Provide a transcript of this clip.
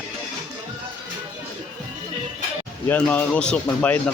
Yan mga kagusok, nagbayad na.